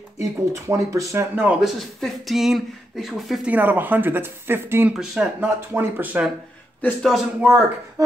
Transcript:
equal 20%. No, this is 15. They equal 15 out of 100. That's 15%, not 20%. This doesn't work.